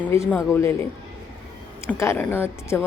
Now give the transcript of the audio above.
Non veg मागवलेले, कारण जेव्हा.